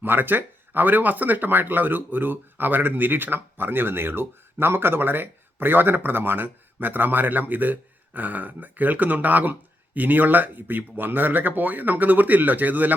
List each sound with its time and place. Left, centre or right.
0.0 s speech: right